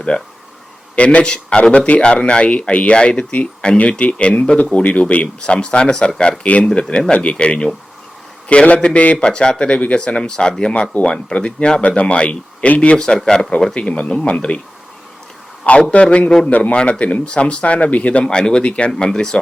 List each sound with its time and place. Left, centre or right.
0.1 s speech: left
6.4 s speech: left
6.7 s speech: centre
13.0 s speech: centre
13.7 s speech: left
15.6 s speech: left